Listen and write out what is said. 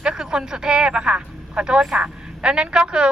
ก็คือคุณสุเทพอะค่ะ ขอโทษค่ะ แล้วนั่นก็คือ